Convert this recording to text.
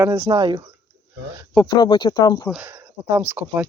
Я не знаю. Попробуйте отам скопати.